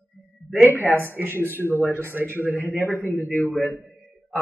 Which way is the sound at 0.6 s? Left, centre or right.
Left.